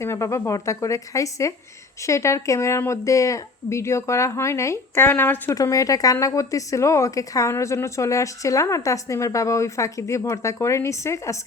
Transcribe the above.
বাবা ভর্তা করে খাইছে, সেটার ক্যামেরার মধ্যে ভিডিও করা হয় নাই, কারণ আমার ছোট মেয়েটা কান্না করতেছিল, ওকে খাওয়ানোর জন্য চলে আসছিলাম। আর তাসনিমের বাবা ওই ফাঁকি দিয়ে ভর্তা করে নিছে। আজকে।